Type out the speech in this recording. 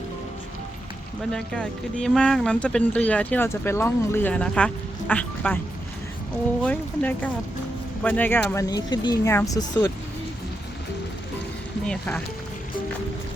บรรยากาศคือดีมาก นั้นจะเป็นเรือที่เราจะไปล่องเรือนะคะ อ่ะ ไป โอ้ยบรรยากาศวันนี้คือดีงามสุดๆ นี่ค่ะ